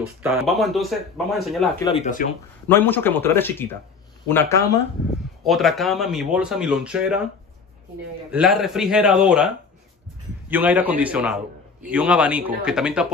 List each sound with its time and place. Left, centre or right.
0.2 s speech: centre
1.9 s speech: centre
2.7 s speech: centre
8.3 s speech: centre
10.5 s speech: centre